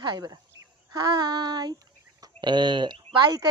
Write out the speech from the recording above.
Hi പറ. Hi. വായി.